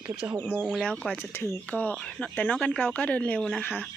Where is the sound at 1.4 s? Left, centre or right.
Centre.